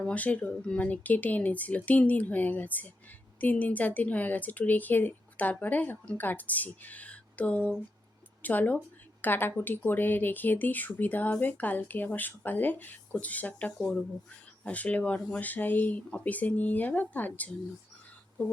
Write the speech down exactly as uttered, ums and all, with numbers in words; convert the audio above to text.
মশাই মানে কেটে এনেছিল, তিন দিন হয়ে গেছে, তিন দিন চার দিন হয়ে গেছে, একটু রেখে তারপরে এখন কাটছি। তো চলো কাটাকুটি করে রেখে দিই, সুবিধা হবে, কালকে আবার সকালে কচু শাকটা করব। আসলে বড়মশাই অফিসে নিয়ে যাবে তার জন্য। তো।